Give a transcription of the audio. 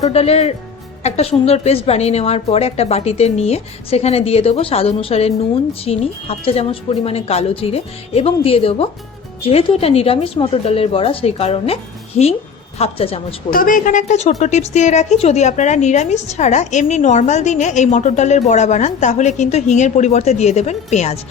মটর ডালের একটা সুন্দর পেস্ট বানিয়ে নেওয়ার পরে একটা বাটিতে নিয়ে সেখানে দিয়ে দেবো স্বাদ অনুসারে নুন, চিনি, হাফ চা চামচ পরিমাণে কালো জিরে এবং দিয়ে দেবো, যেহেতু এটা নিরামিষ মটর ডালের বড়া সেই কারণে হিং হাফ চা চামচ পরিমাণ। তবে এখানে একটা ছোট্ট টিপস দিয়ে রাখি, যদি আপনারা নিরামিষ ছাড়া এমনি নর্মাল দিনে এই মটর ডালের বড়া বানান তাহলে কিন্তু হিঙের পরিবর্তে দিয়ে দেবেন পেঁয়াজ।